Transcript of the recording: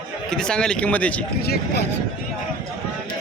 किती सांगायली किंमत याची? 1.5.